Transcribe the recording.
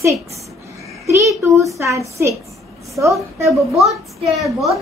6. 3 twos are 6. So the both.